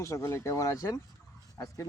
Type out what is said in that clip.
সকলে কেমন আছেন? আজকে।